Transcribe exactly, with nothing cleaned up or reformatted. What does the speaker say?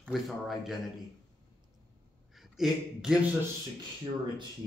with our identity. It gives us security.